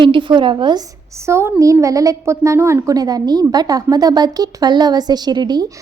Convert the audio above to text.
24 hours. So నేను వెళ్ళలేకపోతున్నాను అనుకునేదాన్ని. But అహ్మదాబాద్కి 12 అవర్సే Shirdi.